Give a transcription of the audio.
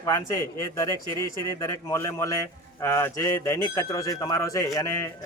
Van છે એ દરેક શેરી શેરી, દરેક મોહલ્લે મોહલ્લે જે દૈનિક કચરો છે તમારો છે એને.